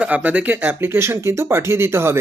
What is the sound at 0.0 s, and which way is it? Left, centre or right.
Speech, right.